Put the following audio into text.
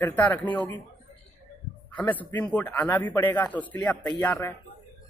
दृढ़ता रखनी होगी। हमें सुप्रीम कोर्ट आना भी पड़ेगा, तो उसके लिए आप तैयार रहें।